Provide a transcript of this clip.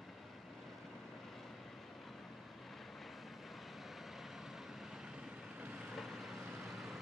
(no speech)